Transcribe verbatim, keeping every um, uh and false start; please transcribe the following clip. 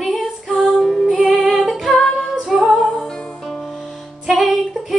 Is come, hear the cannons roll. Take the